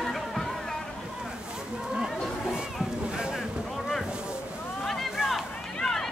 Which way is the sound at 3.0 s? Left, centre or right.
Centre.